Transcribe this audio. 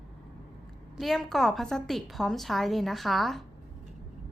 เลี่ยมกรอบพลาสติกพร้อมใช้เลยนะคะ